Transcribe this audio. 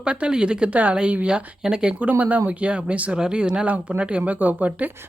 பார்த்தாலும் இதுக்கு தான் அலைவியா, எனக்கு என் குடும்பம் தான் முக்கியம் அப்படின்னு சொல்கிறாரு. இதனால் அவங்க பொண்டாட்டி ரொம்ப கோவப்பட்டு.